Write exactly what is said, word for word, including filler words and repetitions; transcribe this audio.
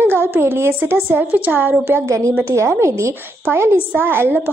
ගල් පේලියේ සිට සෙල්ෆි ඡායාරූපයක් ගැනීමට යෑමේදී පය ලිස්සා ඇල්ල.